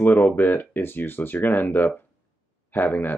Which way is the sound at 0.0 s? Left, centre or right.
Left.